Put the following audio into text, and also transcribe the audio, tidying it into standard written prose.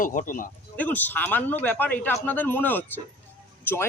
ঘটনা। দেখুন, সামান্য ব্যাপার এটা আপনাদের মনে হচ্ছে।